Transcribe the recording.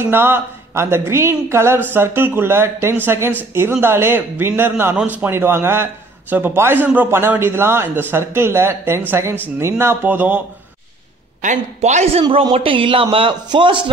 அந்த green colour சர்க்கிள்குள்ள 10 seconds இருந்தாலே வின்னர்னு announce பண்ணிடுவாங்க. ஸோ இப்போ பாய்சன் ப்ரோ பண்ண வேண்டியதுலாம் இந்த சர்க்கிளில் 10 செகண்ட்ஸ் நின்னா போதும். And poison bro மட்டும் இல்லாமல் ஃபர்ஸ்ட்